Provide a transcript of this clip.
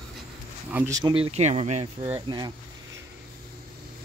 I'm just gonna be the cameraman for right now.